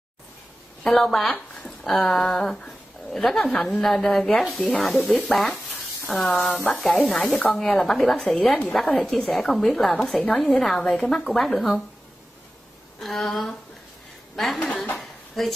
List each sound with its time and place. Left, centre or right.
0.8 s a woman's voice: centre
1.3 s speech: centre
2.0 s a woman's voice: centre
5.5 s sizzle: centre
6.2 s speech: centre
6.7 s a woman's voice: centre
13.0 s a woman's voice: centre
14.8 s a sound: centre